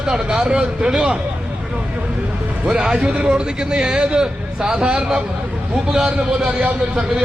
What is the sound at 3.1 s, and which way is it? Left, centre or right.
Speech, right.